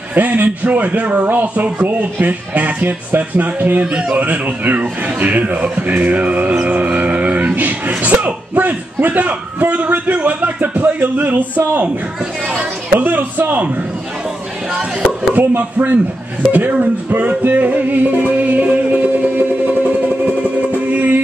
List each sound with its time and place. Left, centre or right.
0.1 s a man's voice: right
3.8 s speech: centre
4.2 s a man's voice: right
6.7 s a sound: right
8.0 s music: right
9.6 s a sound: right
12.5 s chatter: right
14.7 s speech: right
15.3 s a man's voice: right
16.7 s music: right